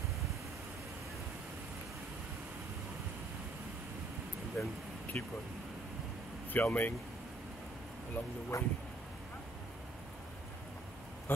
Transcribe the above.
And then keep on filming along the way.